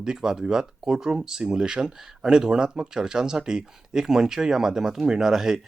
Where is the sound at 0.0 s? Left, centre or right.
Centre.